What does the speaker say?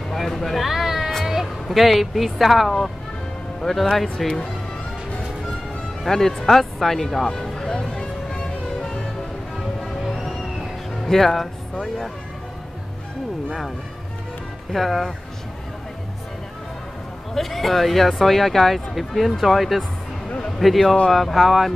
Bye, everybody. Bye. Okay, peace out for the live stream. And it's us signing off. Yeah, so yeah. Man. Yeah. Yeah, so yeah, guys, if you enjoyed this video of how I